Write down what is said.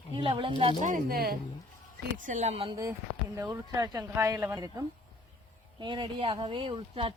கீழே விழுந்தா தான் இந்த சீட்ஸ் எல்லாம் வந்து இந்த உருத்திராட்சம் காயில வந்து இருக்கும். நேரடியாகவே உருத்திராட்ச.